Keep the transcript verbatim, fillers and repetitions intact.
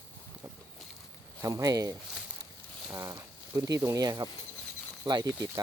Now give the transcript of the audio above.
ครับ ทำให้ อ่าพื้นที่ตรงนี้ครับ ไร่ที่ติดกัน